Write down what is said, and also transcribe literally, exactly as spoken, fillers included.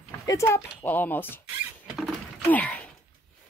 It's up. Well, almost. There.